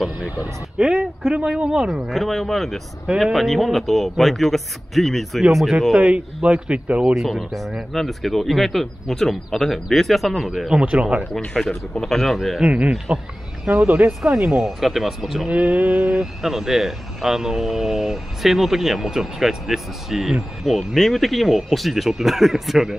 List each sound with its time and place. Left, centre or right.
0.8 s speech: right
1.7 s speech: centre
2.0 s speech: centre
5.9 s speech: right
7.2 s speech: centre
10.7 s speech: centre
11.3 s speech: centre
12.6 s speech: centre
14.2 s speech: centre
15.5 s speech: right
16.1 s speech: centre